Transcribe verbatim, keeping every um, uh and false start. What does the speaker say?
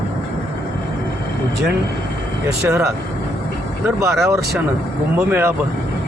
उज्जैन या शहरात दर बारा वर्षानं कुंभमेळा ब.